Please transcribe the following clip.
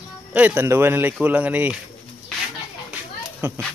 Eh, Tanduay nila kulang ani.